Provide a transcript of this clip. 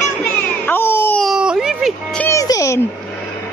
Oh, you're teasing.